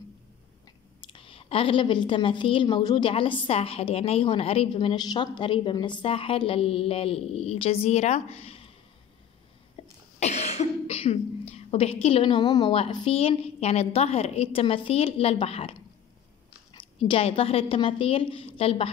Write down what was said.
أغلب التماثيل موجودة على الساحل، يعني هي هون قريبة من الشط، قريبة من الساحل للجزيرة. وبيحكي له إنهم هم واقفين، يعني الظهر التماثيل للبحر، جاي ظهر التماثيل للبحر.